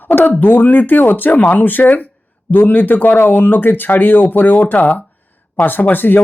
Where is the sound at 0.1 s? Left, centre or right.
Left.